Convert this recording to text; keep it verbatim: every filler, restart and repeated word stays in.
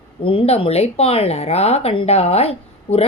உண்ட முலைப்பால் நறா கண்டாய்.